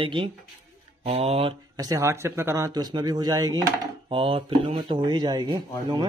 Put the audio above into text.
और ऐसे heart shape में करवाना तो इसमें भी हो जाएगी, और पिल्लों में तो हो ही जाएगी। पिल्लों में।